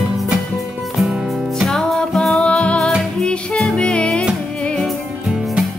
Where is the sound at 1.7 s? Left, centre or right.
Centre.